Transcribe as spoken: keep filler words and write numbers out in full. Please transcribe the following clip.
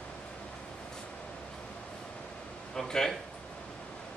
Okay.